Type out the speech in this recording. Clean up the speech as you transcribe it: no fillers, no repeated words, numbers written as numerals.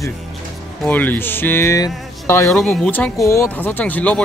Holy shit. 자, 여러분 못 참고 5장 질러버려.